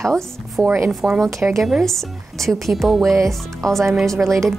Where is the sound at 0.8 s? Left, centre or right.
Centre.